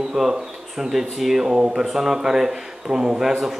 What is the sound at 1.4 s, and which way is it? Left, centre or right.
A woman's voice, centre.